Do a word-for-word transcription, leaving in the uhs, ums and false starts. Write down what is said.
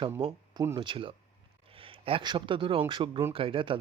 ভারসাম্যপূর্ণ ছিল। এক সপ্তাহ ধরে অংশগ্রহণকারীরা তাদের।